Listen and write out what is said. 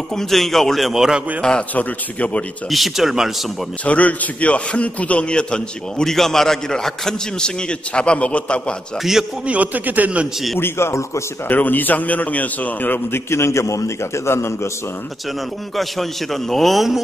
꿈쟁이가 원래 뭐라고요? 아, 저를 죽여버리자. 20절 말씀 보면 저를 죽여 한 구덩이에 던지고 우리가 말하기를 악한 짐승에게 잡아먹었다고 하자. 그의 꿈이 어떻게 됐는지 우리가 볼 것이라. 여러분, 이 장면을 통해서 여러분 느끼는 게 뭡니까? 깨닫는 것은, 첫째는 꿈과 현실은 너무